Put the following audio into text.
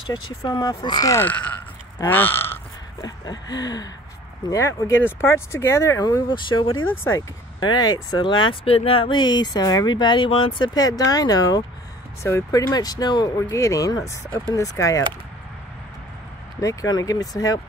Stretchy foam off his head. Yeah, we'll get his parts together and we will show what he looks like. All right, so last but not least, so everybody wants a pet dino. So we pretty much know what we're getting. Let's open this guy up. Nick, you want to give me some help?